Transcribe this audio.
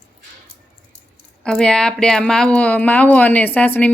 હવે આપણે આ માવો અને સાસણી.